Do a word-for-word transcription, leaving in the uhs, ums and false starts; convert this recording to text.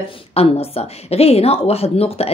النص. غير هنا واحد النقطة.